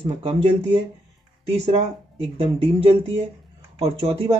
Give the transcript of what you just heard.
में कम जलती है, तीसरा एकदम डीम जलती है और चौथी बार।